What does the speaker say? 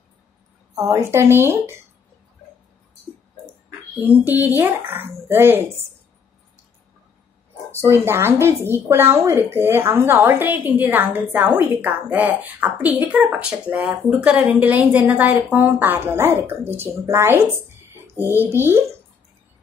Alternate interior angles. So இந்த angles ஈக்குவலாகவும் இருக்குது, அவங்க ஆல்டர்னேட் இன்டீரியர் ஆங்கிள்ஸாகவும் இருக்காங்க. அப்படி இருக்கிற பட்சத்தில் கொடுக்குற ரெண்டு லைன்ஸ் என்னதான் இருக்கும்? பேரலாக இருக்கும். Which implies AB.